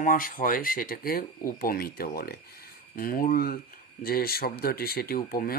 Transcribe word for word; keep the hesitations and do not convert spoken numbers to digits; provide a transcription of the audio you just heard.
সমাস হয় সেটাকে উপমিত বলে। মূল যে শব্দটি সেটি উপমেয়।